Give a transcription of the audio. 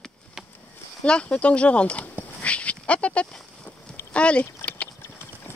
Là, le temps que je rentre. Hop, hop, hop. Allez.